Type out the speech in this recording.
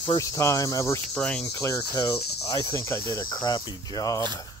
First time ever spraying Clearcoat. I think I did a crappy job.